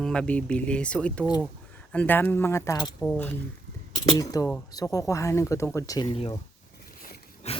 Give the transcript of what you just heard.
Mabibili. So ito, ang daming mga tapon dito. So kukuhanin ko tong kutsilyo.